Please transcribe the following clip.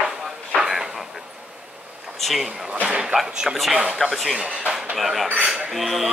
And cappuccino, cappuccino, cappuccino. But the